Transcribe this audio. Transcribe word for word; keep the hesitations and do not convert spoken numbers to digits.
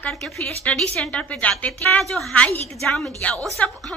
करके फिर study centre पे जाते थे। जो हाई एग्जाम लिया वो सब हम।